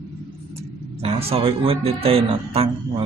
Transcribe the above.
Giá so với USDT là tăng và.